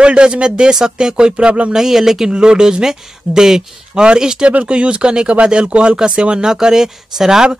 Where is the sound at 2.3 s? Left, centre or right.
Centre.